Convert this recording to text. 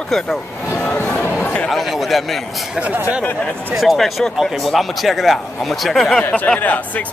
Shortcut though. I don't know what that means. That's his channel, man. Six Pack Shortcuts. Okay, well, I'm gonna check it out. I'm gonna check it out. Yeah, check it out. Six.